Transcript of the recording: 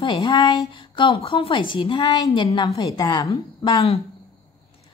2 cộng 0,92 nhân 5,8 bằng.